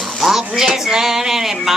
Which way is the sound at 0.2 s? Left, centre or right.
Centre.